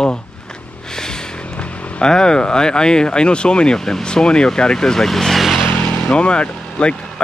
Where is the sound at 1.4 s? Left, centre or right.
Left.